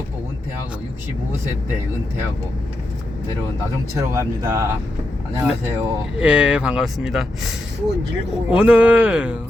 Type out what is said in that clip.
은퇴하고 65세 때 은퇴하고 내려온 나종채로 갑니다. 안녕하세요. 예, 반갑습니다. 오늘.